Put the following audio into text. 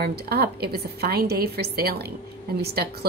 Warmed up, it was a fine day for sailing, and we stuck close.